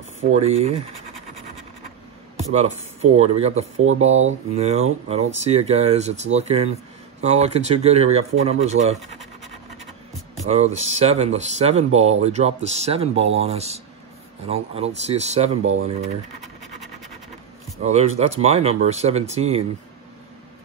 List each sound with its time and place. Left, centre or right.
0.2 s speech: right
2.3 s speech: right
10.4 s speech: right
15.6 s speech: right
17.8 s speech: right